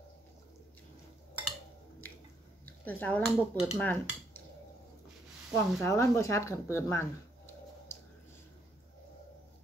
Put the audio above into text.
แต่สาวลั่นบ่เปิดม่าน กล้องสาวลั่นบ่ชัดคันเปิดม่าน